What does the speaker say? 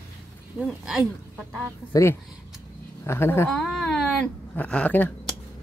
Yung, ay, patakas. Dali. Akin na. Kuan. Akin na.